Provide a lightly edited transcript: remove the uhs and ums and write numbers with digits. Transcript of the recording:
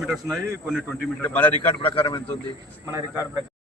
Metres ఉన్నాయి, కొన్ని 20 metres. మన రికార్డు ప్రకారం ఎంత ఉంది? మన రికార్డు ప్రకారం.